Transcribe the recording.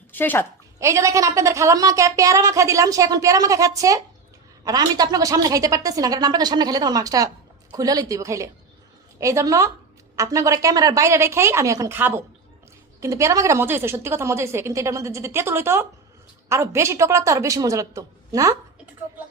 সেই স্বাদ। এই যে দেখেন, আপনাদের খালাম্মাকে পেয়ারা মাখা দিলাম, সে এখন পেয়ারা মাখা খাচ্ছে। আর আমি তো আপনাকে সামনে খাইতে পারতেছি না, কারণ আপনাকে সামনে খাইলে তোমার মাস্কটা খুলে লইতে হইব খাইলে। এই জন্য আপনার ঘরে ক্যামেরার বাইরে রেখেই আমি এখন খাবো। কিন্তু পেয়ারা মাখাটা মজা হয়েছে, সত্যি কথা মজা হয়েছে। কিন্তু এটার মধ্যে যদি তেঁতুল হইতো আরো বেশি টক লাগতো, আরো বেশি মজা লাগতো না? একটু টক।